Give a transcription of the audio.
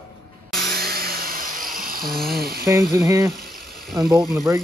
All right, fans in here, unbolting the brake.